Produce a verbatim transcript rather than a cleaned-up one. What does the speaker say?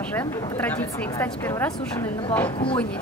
По традиции. Кстати, первый раз ужинали на балконе.